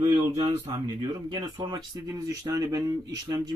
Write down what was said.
Böyle olacağınızı tahmin ediyorum. Gene sormak istediğiniz işte hani benim işlemcim